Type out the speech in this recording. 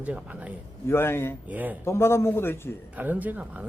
죄가 많아요. 이화영이 예. 돈 받아 먹은 것도 있지. 다른 죄가 많은.